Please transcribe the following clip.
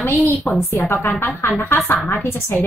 ไม่มีผลเสียต่อการตั้งครรภ์นะคะ สามารถที่จะใช้ได้